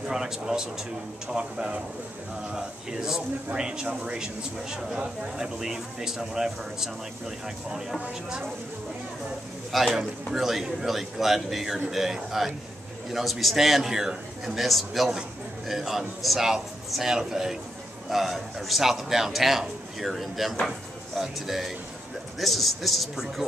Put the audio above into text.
Products, but also to talk about his ranch operations, which I believe, based on what I've heard, sound like really high quality operations. I am really, really glad to be here today. As we stand here in this building on South Santa Fe, or south of downtown here in Denver today, this is pretty cool.